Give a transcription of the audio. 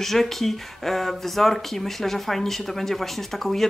Krzyżyki, wzorki. Myślę, że fajnie się to będzie właśnie z taką